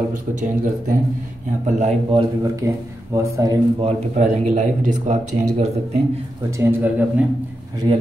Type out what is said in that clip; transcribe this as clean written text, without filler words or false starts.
को चेंज कर सकते हैं। यहाँ पर लाइव वॉलपेपर के बहुत सारे वॉलपेपर आ जाएंगे लाइव, जिसको आप चेंज कर सकते हैं और चेंज करके अपने रियल।